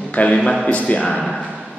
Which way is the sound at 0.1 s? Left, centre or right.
Left.